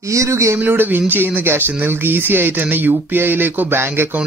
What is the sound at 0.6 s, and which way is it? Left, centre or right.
Speech, right.